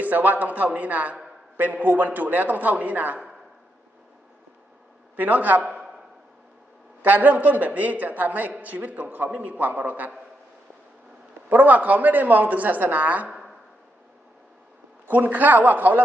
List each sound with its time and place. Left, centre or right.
0.0 s a man's voice: right
5.1 s a man's voice: right
7.0 s a man's voice: right
11.4 s a man's voice: right
13.2 s a sound: centre
15.0 s a man's voice: right